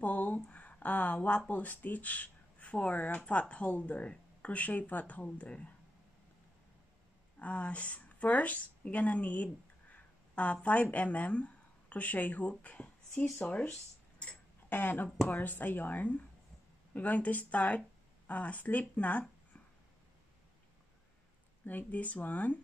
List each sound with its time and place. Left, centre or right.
0.0 s a sound: left
1.5 s speech: left
7.3 s speech: left
14.7 s speech: left
21.6 s speech: left